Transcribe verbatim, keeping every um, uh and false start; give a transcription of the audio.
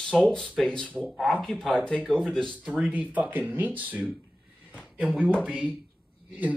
Soul space will occupy, take over this three D fucking meat suit, and we will be in.